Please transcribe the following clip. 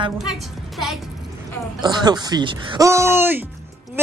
Ted, Ted. É. O fish. Ai!